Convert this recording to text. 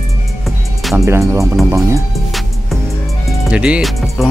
Tampilan ruang penumpangnya. Jadi ruang